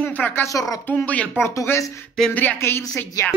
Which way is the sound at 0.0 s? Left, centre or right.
Centre.